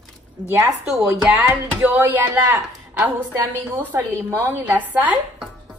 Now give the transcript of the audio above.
Ya estuvo, yo ya la ajusté a mi gusto el limón y la sal.